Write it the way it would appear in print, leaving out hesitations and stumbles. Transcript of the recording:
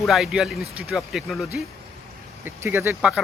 Ideal institute of technology, ঠিক আছে, পাকার।